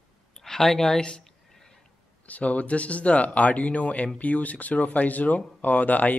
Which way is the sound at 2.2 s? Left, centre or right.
Left.